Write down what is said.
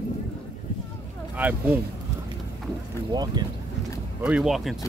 All right, boom. We walking. Where are we walking to?